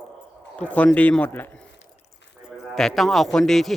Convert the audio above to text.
ทุกคนดีหมดแหละ แต่ต้องเอาคนดีที่